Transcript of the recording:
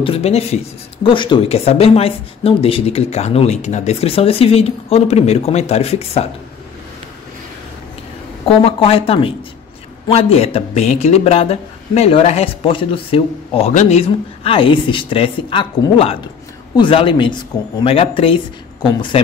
Outros benefícios. Gostou e quer saber mais? Não deixe de clicar no link na descrição desse vídeo ou no primeiro comentário fixado. Coma corretamente. Uma dieta bem equilibrada melhora a resposta do seu organismo a esse estresse acumulado. Os alimentos com ômega 3, como